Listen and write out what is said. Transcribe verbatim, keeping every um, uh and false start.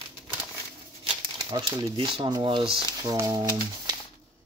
Actually, this one was from.